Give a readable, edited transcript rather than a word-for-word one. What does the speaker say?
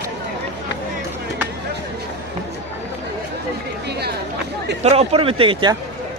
Thoda upar bhi te kya?